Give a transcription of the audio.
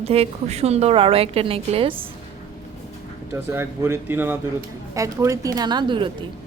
খুব সুন্দর আরও একটা নেকলেস। এটা আছে 1 ভরি 3 আনা 2 রতি। 1 ভরি 3 আনা 2 রতি।